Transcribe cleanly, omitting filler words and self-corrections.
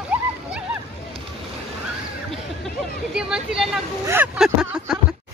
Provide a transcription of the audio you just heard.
Hindi man sila nagulat.